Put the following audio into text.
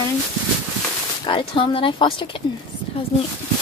Gotta tell them that I foster kittens. That was neat.